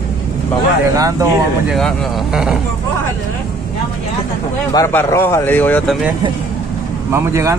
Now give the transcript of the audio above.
Vamos llegando, vamos llegando. Barba roja, le digo yo también. Vamos llegando.